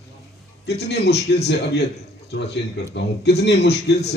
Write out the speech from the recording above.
कितनी मुश्किल से, अब ये थोड़ा चेंज करता हूं, कितनी मुश्किल से।